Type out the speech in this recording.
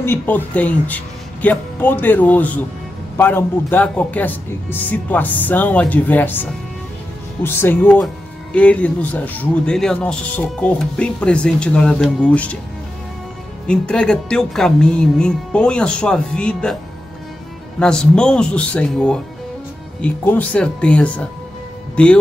Onipotente, que é poderoso para mudar qualquer situação adversa. O Senhor, Ele nos ajuda, Ele é o nosso socorro bem presente na hora da angústia. Entrega teu caminho, impõe a sua vida nas mãos do Senhor e com certeza Deus